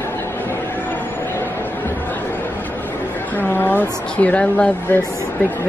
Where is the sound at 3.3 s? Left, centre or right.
Left.